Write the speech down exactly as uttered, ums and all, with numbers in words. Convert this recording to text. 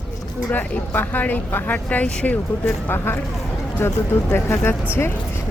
পুরা এই পাহাড়, এই পাহাড়টাই সেই উহুদের পাহাড়, যতদূর দেখা যাচ্ছে।